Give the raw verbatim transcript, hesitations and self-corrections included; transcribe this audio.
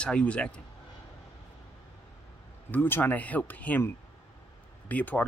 How he was acting. We were trying to help him be a part